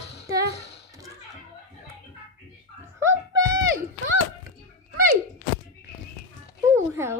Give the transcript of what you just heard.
Help me! Help me! Oh, help.